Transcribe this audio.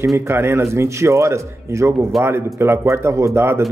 Química Arena às 20 horas, em jogo válido pela quarta rodada.